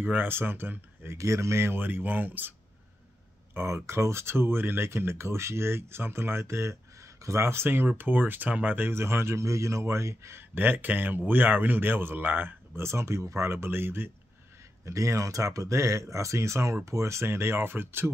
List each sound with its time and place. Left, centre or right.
0.0 s speech: right
1.1 s speech: right
3.5 s speech: right
14.9 s speech: right